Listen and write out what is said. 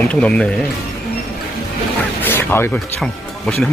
엄청 넓네. 아, 이거 참 멋있네.